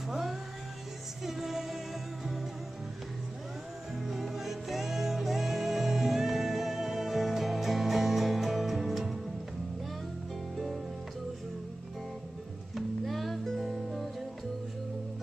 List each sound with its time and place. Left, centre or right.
0.1 s music: centre
3.9 s music: centre
10.5 s music: centre
12.7 s music: centre